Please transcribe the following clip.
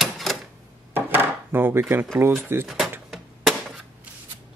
Now we can close this.